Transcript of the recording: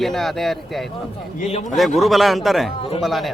ಅದೇ ರೀತಿ ಆಯ್ತು ನಮ್ಗೆ. ಅದೇ ಗುರುಬಲ ಅಂತಾರೆ. ಗುರುಬಲಾನೇ.